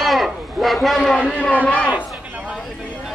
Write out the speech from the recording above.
La cueva mi mamá.